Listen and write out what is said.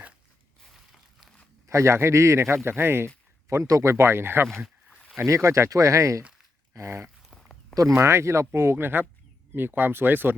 ถ้าอยากให้ดีนะครับ อยากให้ฝนตกบ่อยๆนะครับ อันนี้ก็จะช่วยให้ ต้นไม้ที่เราปลูกนะครับ มีความสวยสด